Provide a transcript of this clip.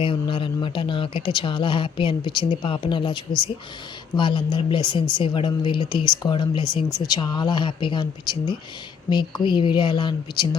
ఉన్నారనమాట. నాకైతే చాలా హ్యాపీ అనిపించింది పాపను అలా చూసి. వాళ్ళందరూ బ్లెస్సింగ్స్ ఇవ్వడం, వీళ్ళు తీసుకోవడం బ్లెస్సింగ్స్, చాలా హ్యాపీగా అనిపించింది. మీకు ఈ వీడియో ఎలా అనిపించిందో.